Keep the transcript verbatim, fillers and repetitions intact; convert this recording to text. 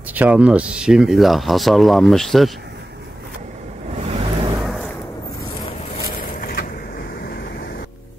Tikanlı sim ilə hasarlanmışdır.